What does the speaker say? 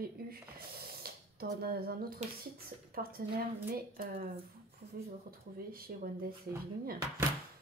Eu dans un autre site partenaire, mais vous pouvez le retrouver chez One Day Saving.